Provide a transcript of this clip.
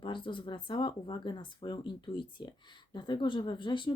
Bardzo zwracała uwagę na swoją intuicję, dlatego że we wrześniu.